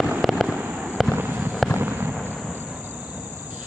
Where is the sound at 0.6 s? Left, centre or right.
Centre.